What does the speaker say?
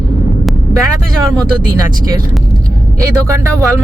বেড়াতে যাওয়ার মতো দিন আজকের। এই দোকানটা।